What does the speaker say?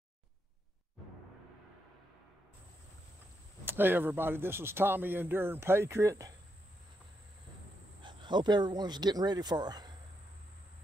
Hey everybody, this is Tommy Enduring Patriot. Hope everyone's getting ready for a